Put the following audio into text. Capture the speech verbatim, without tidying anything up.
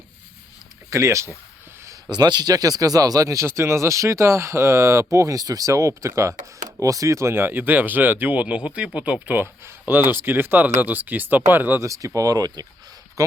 Клешні. Значить, як я сказав, задня частина зашита, е, повністю вся оптика освітлення іде вже діодного типу, тобто ледовський ліхтар, ледовський стопар, ледовський поворотник. В